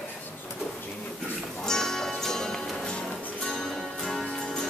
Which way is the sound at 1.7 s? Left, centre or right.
Centre.